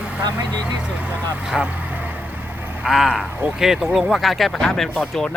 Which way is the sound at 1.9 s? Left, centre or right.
Right.